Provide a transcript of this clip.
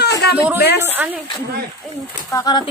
Turo yun, ano eh. Ayun, kakarating.